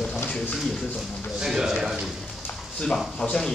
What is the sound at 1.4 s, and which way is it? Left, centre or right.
Speech, centre.